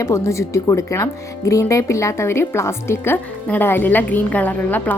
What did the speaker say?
ഒന്ന് ചുറ്റി കൊടുക്കണം. ഗ്രീൻ ടേപ്പ് ഇല്ലാത്തവർ പ്ലാസ്റ്റിക്, നിങ്ങളുടെ കയ്യിലുള്ള ഗ്രീൻ കളറുള്ള